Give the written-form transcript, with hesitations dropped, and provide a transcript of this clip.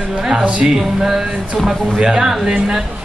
Ah, sì. Insomma, con Woody Allen.